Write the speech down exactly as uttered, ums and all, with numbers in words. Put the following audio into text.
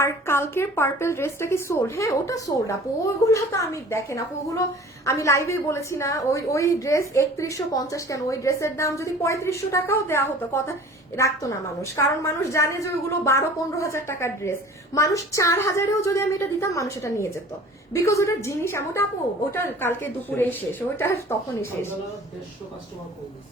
আর কালকের পার্পেল ড্রেসটা কি সোল্ড? হ্যাঁ, ওটা সোল্ড আপু। ওগুলো তো আমি দেখেন আপু, ওগুলো আমি লাইভেই বলেছি না, ওই ওই ড্রেস একত্রিশশো পঞ্চাশ কেন, ওই ড্রেসের দাম যদি পঁয়ত্রিশশো টাকাও দেওয়া হতো কথা রাখতো না মানুষ, কারণ মানুষ জানে যে ওইগুলো বারো পনেরো হাজার টাকার ড্রেস। মানুষ চার হাজারেও যদি আমি এটা দিতাম মানুষ এটা নিয়ে যেত, because ওটার জিনিস এমনটা আপু, ওটা কালকে দুপুরেই শেষ, ওটা তখনই শেষ। দেড়শো কাস্টমার কল দিচ্ছে।